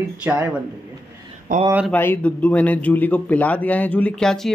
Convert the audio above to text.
चाय बन रही है। और भाई दुद्धू मैंने जूली को पिला दिया है। जूली क्या चाहिए?